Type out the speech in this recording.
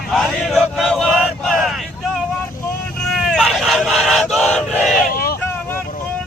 खाली डोकं वर पाय. तिच्यावर कोण रे? पायतान मारा दोन रे. तिच्यावर कोण?